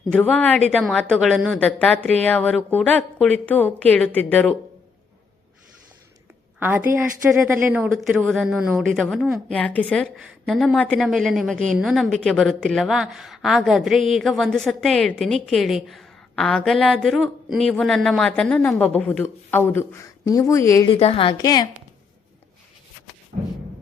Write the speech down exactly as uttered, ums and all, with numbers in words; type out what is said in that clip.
ಧ್ರುವ ಆಡಿದ ಮಾತುಗಳನ್ನು ದತ್ತಾತ್ರೇಯ ಅವರು ಕೂಡ ಕುಳಿತು ಕೇಳುತ್ತಿದ್ದರು. ಆದಿ ಆಶ್ಚರ್ಯದಲ್ಲಿ ನೋಡುತ್ತಿರುವುದನ್ನು ನೋಡಿದವನು, ಯಾಕೆ ಸರ್, ನನ್ನ ಮಾತಿನ ಮೇಲೆ ನಿಮಗೆ ಇನ್ನೂ ನಂಬಿಕೆ ಬರುತ್ತಿಲ್ಲವಾ? ಹಾಗಾದರೆ ಈಗ ಒಂದು ಸತ್ಯ ಹೇಳ್ತೀನಿ ಕೇಳಿ, ಆಗಲಾದರೂ ನೀವು ನನ್ನ ಮಾತನ್ನು ನಂಬಬಹುದು. ಹೌದು, ನೀವು ಹೇಳಿದ ಹಾಗೆ.